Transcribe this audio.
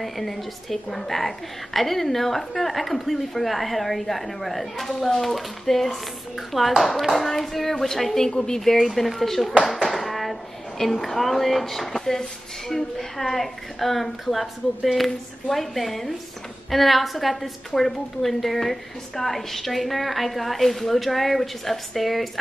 And then just take one back. I didn't know, I forgot, I completely forgot I had already gotten a rug. Below this closet organizer, which I think will be very beneficial for me to have in college. This 2-pack collapsible bins, white bins. And then I also got this portable blender. Just got a straightener. I got a blow dryer, which is upstairs.